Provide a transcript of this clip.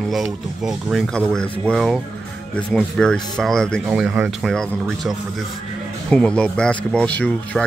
Low with the Volt Green colorway as well. This one's very solid. I think only $120 on the retail for this Puma Low basketball shoe.